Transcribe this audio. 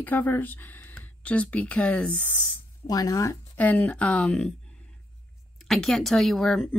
Covers, just because why not? And I can't tell you where